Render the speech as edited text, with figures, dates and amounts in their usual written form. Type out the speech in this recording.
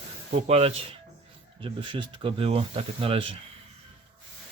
Poukładać, żeby wszystko było tak, jak należy.